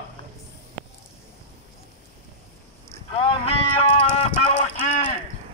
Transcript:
Καμία εμπλοκή!